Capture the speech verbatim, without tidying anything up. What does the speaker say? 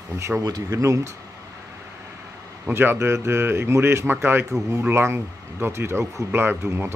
Want zo wordt hij genoemd. Want ja, de, de, ik moet eerst maar kijken hoe lang dat hij het ook goed blijft doen. Want